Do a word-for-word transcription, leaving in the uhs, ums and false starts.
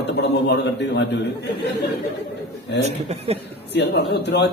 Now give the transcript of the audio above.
പടം പോകുമ്പോൾ അവിടെ കട്ട് ചെയ്ത് മാറ്റും. ഏഹ്, അത് വളരെ ഉത്തരവാദിത്തം.